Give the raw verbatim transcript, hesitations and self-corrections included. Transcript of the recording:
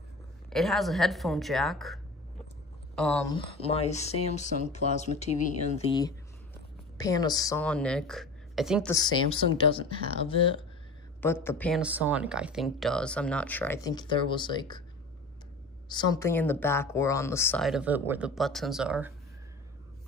It has a headphone jack. Um, my Samsung Plasma T V and the Panasonic, I think the Samsung doesn't have it, but the Panasonic, I think, does. I'm not sure. I think there was, like, something in the back or on the side of it where the buttons are.